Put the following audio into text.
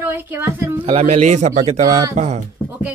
Es que va a ser muy A la Melissa, ¿para qué te vas a paja? Okay.